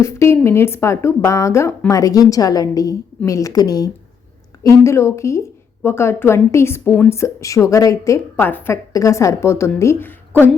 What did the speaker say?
15 minutes పాటు బాగా మరిగించాలండి మిల్క్ని. ఇందులోకి ఒక 20 స్పూన్స్ షుగర్ అయితే పర్ఫెక్ట్గా సరిపోతుంది. కొంచెం.